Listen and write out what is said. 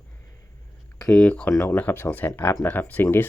คือขนนกนะครับ200,000 up นะครับ สิ่งที่